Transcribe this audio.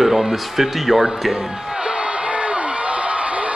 On this 50-yard gain.